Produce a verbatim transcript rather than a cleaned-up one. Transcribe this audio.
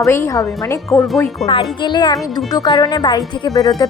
হবেই হবে, মানে করবোই করবো। বাড়ি গেলে আমি দুটো কারণে বাড়ি থেকে বেরোতে।